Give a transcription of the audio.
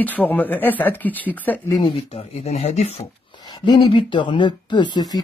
كيتفورما ES عاد كيتفيكسا l'inhibiteur. إذا هادي faux. L'inhibiteur ne peut se.